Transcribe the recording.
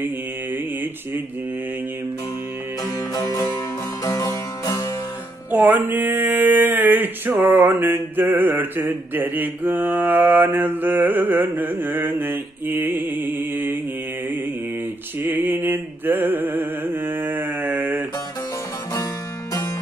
içtim. 13 14 delikanlının içinde.